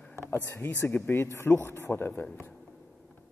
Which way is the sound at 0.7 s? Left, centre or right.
Left.